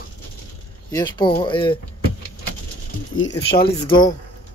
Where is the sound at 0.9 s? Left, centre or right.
Centre.